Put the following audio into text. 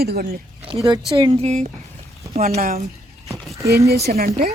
ఇదిగోండి, ఇది వచ్చేయండి. మొన్న ఏం చేశానంటే.